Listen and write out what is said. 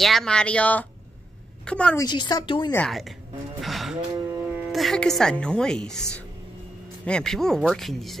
Yeah, Mario. Come on, Luigi, stop doing that. What the heck is that noise? Man, people are working these